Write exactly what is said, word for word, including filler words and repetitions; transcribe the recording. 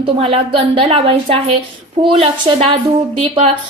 तुम्हाला गंध लावायचा आहे. फूल, अक्षदा, धूप, दीप.